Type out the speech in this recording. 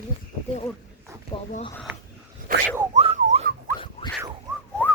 Baba.